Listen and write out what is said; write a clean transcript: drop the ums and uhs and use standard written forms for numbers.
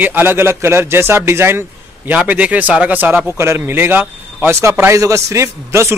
अलग अलग कलर, जैसा आप डिजाइन यहाँ पे देख रहे हैं सारा का सारा आपको कलर मिलेगा। और इसका प्राइस होगा सिर्फ 10।